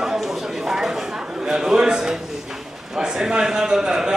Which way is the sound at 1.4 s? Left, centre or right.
Centre.